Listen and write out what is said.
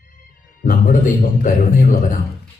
നമ്മുടെ ദൈവം കരുണയുള്ളവനാ.